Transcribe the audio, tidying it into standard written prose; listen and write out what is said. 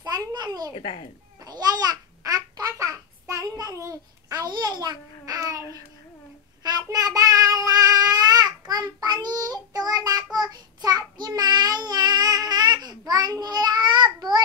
सन्दनी। यता। या आकाका सन्दनी आइया हातमा बाला कम्पनी तोलाको छ कि माया भनेर।